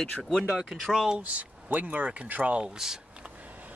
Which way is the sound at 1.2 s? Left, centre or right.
Right.